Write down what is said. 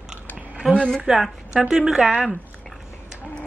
น้ำจิ้มพริกกา น้ำจิ้มพริกกา